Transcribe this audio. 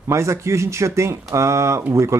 Mas aqui a gente já tem o